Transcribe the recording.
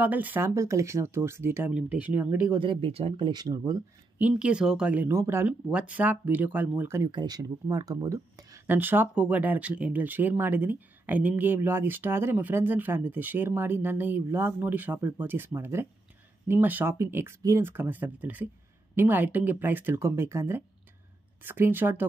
ಆಗಲ್ಲಿ sample collection ನಾವು ತೋರಿಸಿದ್ವಿ. Time limitation. ನೀವು ಅಂಗಡಿಗೆ ಹೋದರೆ ಬೇಜಾನ್ ಕಲೆಕ್ಷನ್ ನೋಡ್ಬೋದು. In case ಹೋಗೋಕ್ಕಾಗಿಲ್ಲ, no problem, WhatsApp video call ಮೂಲಕ ನೀವು ಕಲೆಕ್ಷನ್ ಬುಕ್ ಮಾಡ್ಕೊಬೋದು. ನಾನು ಶಾಪ್ಗೆ ಹೋಗುವ ಡೈರೆಕ್ಷನ್ ಎಂಡಲ್ಲಿ ಶೇರ್ ಮಾಡಿದ್ದೀನಿ. ಆ್ಯಂಡ್ ನಿಮಗೆ ಈ ವ್ಲಾಗ್ ಇಷ್ಟ ಆದರೆ ನಿಮ್ಮ friends and family ಜೊತೆ ಶೇರ್ ಮಾಡಿ. ನನ್ನ ಈ ವ್ಲಾಗ್ ನೋಡಿ ಶಾಪಲ್ಲಿ ಪರ್ಚೇಸ್ ಮಾಡಿದ್ರೆ ನಿಮ್ಮ ಶಾಪಿಂಗ್ ಎಕ್ಸ್ಪೀರಿಯನ್ಸ್ ಕಮೆಂಟ್ಸಲ್ಲಿ ತಿಳಿಸಿ. ನಿಮ್ಮ ಐಟಮ್ಗೆ ಪ್ರೈಸ್ ತಿಳ್ಕೊಬೇಕಂದ್ರೆ ಸ್ಕ್ರೀನ್ಶಾಟ್.